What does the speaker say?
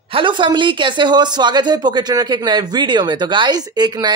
Hello family, कैसे हो? स्वागत है पोके ट्रेनर के एक नए वीडियो में। तो गाइस, एक नया